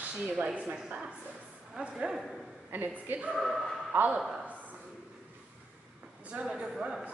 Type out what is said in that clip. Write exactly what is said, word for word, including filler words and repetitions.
She likes my classes. That's good. And it's good for all of us. It's certainly good for us.